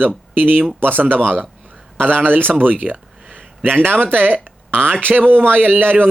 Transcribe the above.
ഇനിയും വസന്തമാകാം. അതാണതിൽ സംഭവിക്കുക. രണ്ടാമത്തെ ആക്ഷേപവുമായി എല്ലാവരും.